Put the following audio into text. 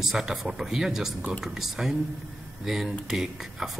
Insert a photo here, just go to design, then take a photo.